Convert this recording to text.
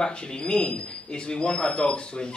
Actually mean is we want our dogs to enjoy.